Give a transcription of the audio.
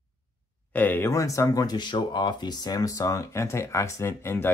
Hey everyone, so I'm going to show off the Samsung Antioxidant and